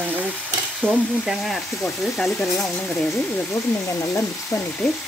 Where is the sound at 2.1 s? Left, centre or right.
Centre.